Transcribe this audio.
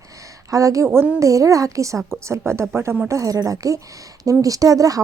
ಹಾಗಾಗಿ ಒಂದೆರಡು ಹಾಕಿ ಸಾಕು. ಸ್ವಲ್ಪ ದಪ್ಪ ಟೊಮೊಟೊ ಎರಡು ಹಾಕಿ. ನಿಮ್ಗೆ ಇಷ್ಟ ಆದರೆ.